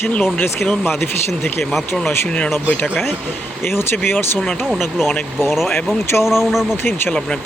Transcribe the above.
Loan dress কিনুন মাদি fashion থেকে মাত্র 999 টাকায়। এই হচ্ছে ভিউয়ার্স ওনাটা, ওনাগুলো অনেক বড় এবং চওড়া ওনার মধ্যে ইনশাল্লাহ আপনার।